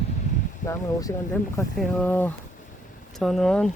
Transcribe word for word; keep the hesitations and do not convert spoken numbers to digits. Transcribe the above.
남은 오 시간도 행복하세요. 저는.